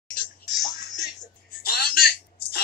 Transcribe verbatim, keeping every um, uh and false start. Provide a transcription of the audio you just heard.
Hi, I'm Nick.